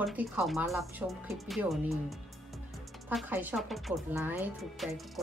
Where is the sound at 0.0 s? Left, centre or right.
Centre.